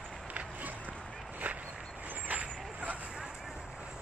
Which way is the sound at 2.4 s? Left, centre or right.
Right.